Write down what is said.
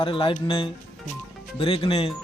Light নেই, break নেই।